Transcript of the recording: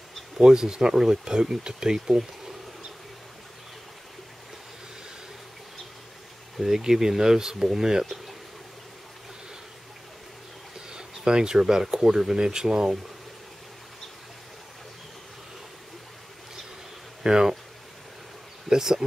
Poison's not really potent to people, but they give you a noticeable nip. His fangs are about a quarter of an inch long. Now, that's something